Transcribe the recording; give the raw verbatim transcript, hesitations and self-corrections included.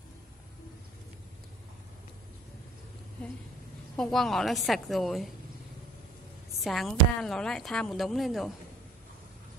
Đấy. Hôm qua ngó lại sạch rồi, sáng ra nó lại tha một đống lên rồi.